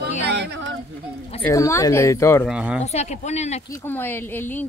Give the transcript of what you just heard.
El editor, ajá. O sea, que ponen aquí como el link.